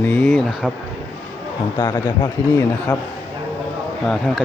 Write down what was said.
นี้นะครับ หลวงตาก็จะพักที่นี่นะครับ ท่านก็